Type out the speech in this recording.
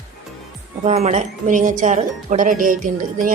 അപ്പോൾ നമ്മുടെ മുരിങ്ങച്ചാറ് ഇവിടെ റെഡി ആയിട്ടുണ്ട്. ഇതിനി.